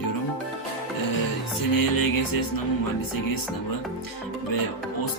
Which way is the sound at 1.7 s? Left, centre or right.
Left.